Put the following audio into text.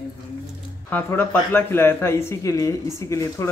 हाँ, थोड़ा पतला खिलाया था, इसी के लिए थोड़ा।